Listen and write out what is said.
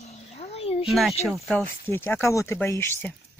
Я боюсь. Начал толстеть. А кого ты боишься?